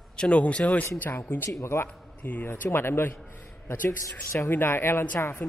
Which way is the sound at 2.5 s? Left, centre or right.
Left.